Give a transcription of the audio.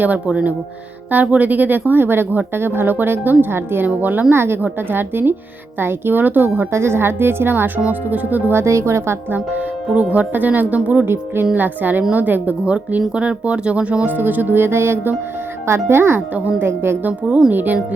আবার পরে নেব। তারপর এদিকে দেখো এবারে ঘরটাকে ভালো করে একদম ঝাড় দিয়ে নেবো। বললাম না আগে ঘরটা ঝাড় দিইনি, তাই কি বলো তো ঘরটা যে ঝাড় দিয়েছিলাম আর সমস্ত কিছু তো ধোয়াধাই করে পাতলাম, পুরো ঘরটা যেন একদম পুরো ডিপ ক্লিন লাগছে। আর এমনিও দেখবে ঘর ক্লিন করার পর যখন সমস্ত কিছু ধুয়ে দেয় একদম পাতবে না, তখন দেখবে একদম পুরো neat and clean.